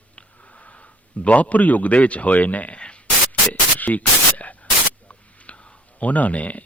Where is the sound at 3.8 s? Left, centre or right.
Left.